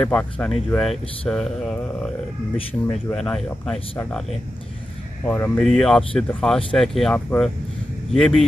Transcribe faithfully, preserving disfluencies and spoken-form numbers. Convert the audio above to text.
पाकिस्तानी जो है इस मिशन में जो है ना अपना हिस्सा डालें। और मेरी आपसे दरख्वास्त है कि आप ये भी।